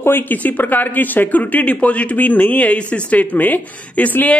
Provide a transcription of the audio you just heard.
कोई किसी प्रकार की सिक्योरिटी डिपॉजिट भी नहीं है इस स्टेट में, इसलिए।